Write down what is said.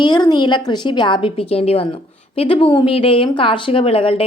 നീർനീല കൃഷി വ്യാപിപ്പിക്കേണ്ടി വന്നു. ഇത് ഭൂമിയുടെയും കാർഷിക വിളകളുടെ.